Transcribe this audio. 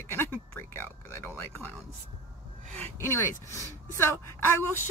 And I break out because I don't like clowns. Anyways, so I will show.